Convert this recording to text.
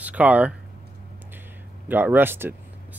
Car got rusted.